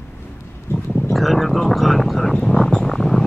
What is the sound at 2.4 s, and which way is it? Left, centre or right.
Vehicle, centre.